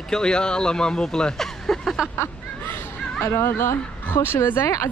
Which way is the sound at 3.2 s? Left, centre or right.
Left.